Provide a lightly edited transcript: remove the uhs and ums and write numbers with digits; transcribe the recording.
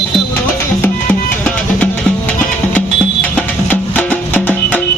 చెవులో సీసం పూసినాది కదరో.